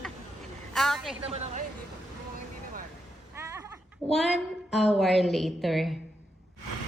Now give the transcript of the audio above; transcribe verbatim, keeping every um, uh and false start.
Ah, okay. Naman ako, hindi. Hindi naman. One hour later.